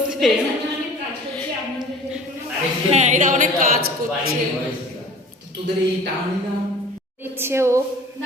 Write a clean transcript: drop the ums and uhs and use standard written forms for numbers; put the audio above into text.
হ্যাঁ, এরা অনেক কাজ করছে। তোদের এই টাউনে না। দিচ্ছে ও।